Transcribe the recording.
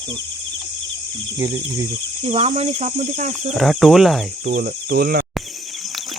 गेले इथे, इथे. ती वाम आणि साप मध्ये काय असतं? अरे हा टोल आहे. टोल, टोल ना.